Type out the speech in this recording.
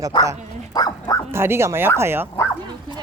같다. 다리가 많이 아파요?